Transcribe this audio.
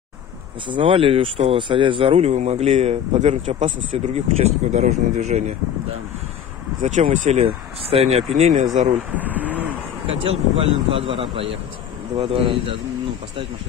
Осознавали ли, что, садясь за руль, вы могли подвергнуть опасности других участников дорожного движения? Да. Зачем вы сели в состоянии опьянения за руль? Ну, хотел буквально два двора проехать. Два двора. И, да, ну, поставить машину.